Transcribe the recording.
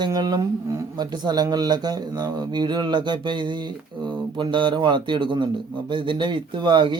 ങ്ങളിലും മറ്റ് സ്ഥലങ്ങളിലൊക്കെ വീടുകളിലൊക്കെ ഇപ്പോൾ ഇത് പുണ്ടകരം വളർത്തിയെടുക്കുന്നുണ്ട്. അപ്പോൾ ഇതിന്റെ വിത്ത് പാകി.